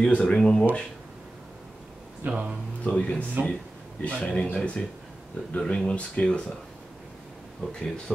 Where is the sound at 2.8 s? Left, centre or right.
Left.